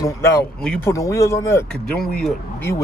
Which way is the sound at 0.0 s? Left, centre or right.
Centre.